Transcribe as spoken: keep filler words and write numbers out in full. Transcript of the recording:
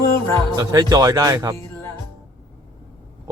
เราใช้จอยได้ครับ